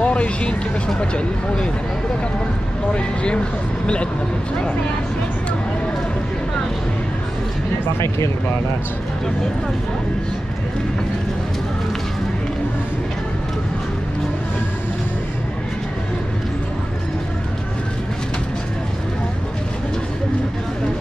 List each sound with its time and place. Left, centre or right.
0.0 s speech: left
3.8 s speech: left